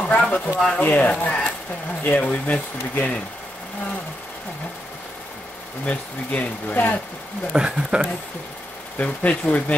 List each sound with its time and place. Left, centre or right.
0.0 s a sound: left
0.7 s speech: left
2.0 s speech: left
5.9 s speech: left
7.5 s speech: centre
8.9 s speech: left